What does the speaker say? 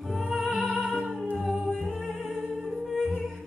Follow every.